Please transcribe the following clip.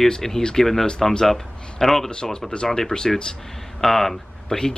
And he's given those thumbs up. I don't know about the Solus, but the Zonte Pursuits. But he